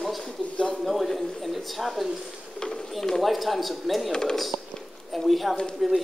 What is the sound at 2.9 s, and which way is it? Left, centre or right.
Speech, centre.